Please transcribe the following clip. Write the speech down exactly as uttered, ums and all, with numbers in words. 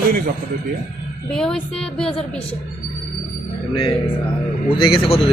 কতদিন হয়েছে আপনাদের বিয়ে? বিয়ে হয়েছে দুই হাজার বিশে। এমনি ও যে গেছে কতদিন?